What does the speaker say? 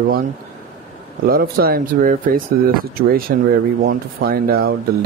Everyone. A lot of times we're faced with a situation where we want to find out the